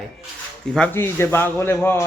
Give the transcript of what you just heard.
তুই ভাবছিস যে বাঘ হলে ভয়।